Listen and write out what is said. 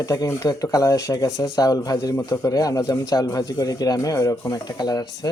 এটা কিন্তু একটু কালার এসে গেছে চাউল ভাজির মতো করে। আমরা যেমন চাউল ভাজি করি গ্রামে, ওইরকম একটা কালার আসছে।